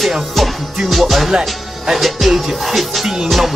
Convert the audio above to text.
And fucking do what I like. At the age of 15, I